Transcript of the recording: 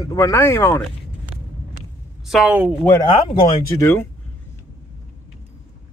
My name on it. So what I'm going to do,